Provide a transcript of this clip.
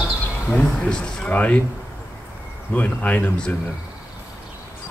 Du bist frei nur in einem Sinne.